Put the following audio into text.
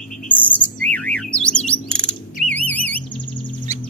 (no speech)